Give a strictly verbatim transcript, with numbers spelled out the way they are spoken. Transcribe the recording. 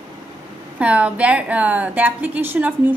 Uh, where uh, the application of